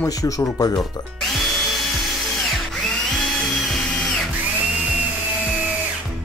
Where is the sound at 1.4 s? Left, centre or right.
Centre.